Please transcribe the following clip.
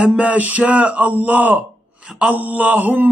ما شاء الله، اللهم.